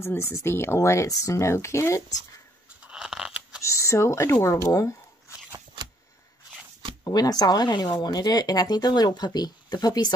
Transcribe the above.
And this is the Let It Snow kit. So adorable. When I saw it, I knew I wanted it. And I think the puppy.